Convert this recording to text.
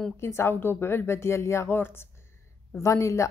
ممكن تعوضوه بعلبه ديال الياغورت فانيلا.